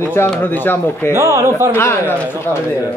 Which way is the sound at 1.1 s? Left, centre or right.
Right.